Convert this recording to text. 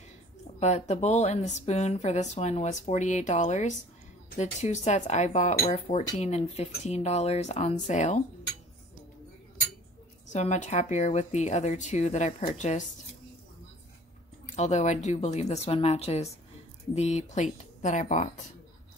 But the bowl and the spoon for this one was $48. The two sets I bought were $14 and $15 on sale. So I'm much happier with the other two that I purchased. Although I do believe this one matches the plate that I bought.